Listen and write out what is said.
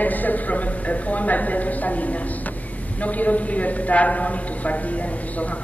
Excerpt from a poem by Pedro Salinas. No quiero tu libertad, no, ni tu fatiga, ni tus hojas.